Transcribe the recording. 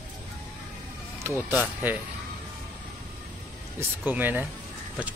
तोता है, इसको मैंने बचपन।